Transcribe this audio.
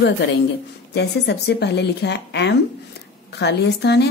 करेंगे। जैसे सबसे पहले लिखा है एम, खाली स्थान है।